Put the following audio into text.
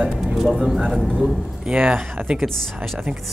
You love them out of the blue? Yeah, I think it's.